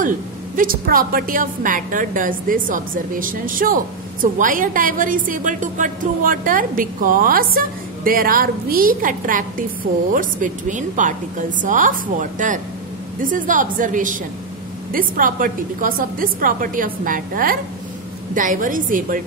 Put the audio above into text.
Which property of matter does this observation show? So why a diver is able to cut through water? Because there are weak attractive force between particles of water. This is the observation. This property, because of this property of matter, diver is able